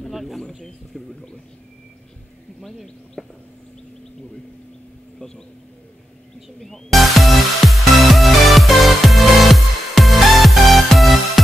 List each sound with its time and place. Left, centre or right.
0.0 s bird: centre
0.9 s speech: centre
2.6 s speech: centre
6.6 s music: centre